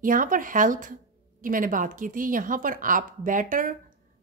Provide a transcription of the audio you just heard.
यहाँ पर हेल्थ की मैंने बात की थी, यहाँ पर आप बेटर।